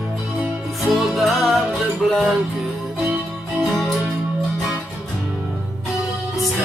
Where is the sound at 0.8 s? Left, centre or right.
Centre.